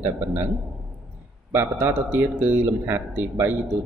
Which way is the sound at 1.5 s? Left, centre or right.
Right.